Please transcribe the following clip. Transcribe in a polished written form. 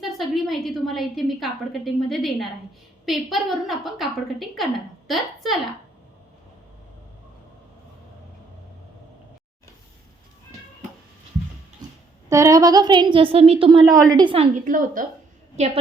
तर सगळी माहिती तुम्हाला इथे मी कापड कटिंगमध्ये देणार आहे. पेपरवरून आपण कापड कटिंग करणार आहोत. तर चला, तर बघा फ्रेंड, जसं मी तुम्हाला ऑलरेडी सांगितलं होतं की आपण